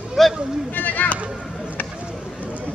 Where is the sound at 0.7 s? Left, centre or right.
Left.